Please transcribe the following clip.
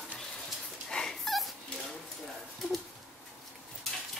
She always does.